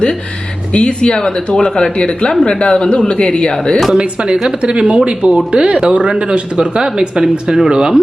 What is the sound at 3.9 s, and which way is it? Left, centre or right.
Speech, right.